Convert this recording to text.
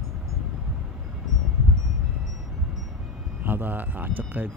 هذا أعتقد.